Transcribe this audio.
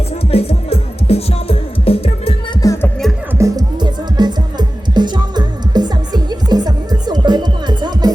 ชอบไหมชอบมาชอบมารูปร่างหน้าตาแบบเนี้ยถามหน่อยคุณพี่ชอบมาชอบมาชอบมา34 24 35สูง100กว่าชอบไหม